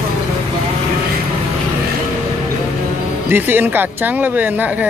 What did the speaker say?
Diisiin kacang lebih enak kayak.